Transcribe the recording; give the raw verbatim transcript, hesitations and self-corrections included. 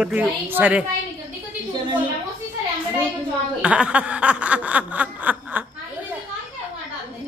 सरे। नहीं करती, कभी झूठ बोला मौसी, सरे हम लड़ाई मचवाओगी। हाँ, इन्हें निकाल के वहाँ डाल दे।